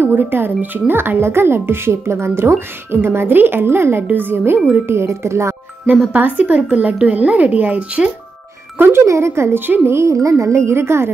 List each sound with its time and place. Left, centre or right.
0.0 s speech: right
4.8 s a woman's voice: right
6.1 s speech: right
8.7 s speech: right
9.0 s a woman's voice: right